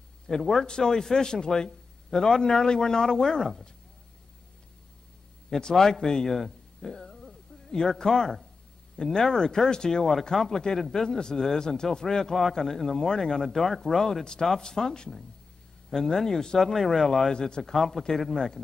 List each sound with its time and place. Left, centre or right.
0.3 s speech: centre
5.5 s a man's voice: centre
5.8 s a sound: centre
8.0 s speech: centre
17.7 s speech: centre
18.3 s speech: centre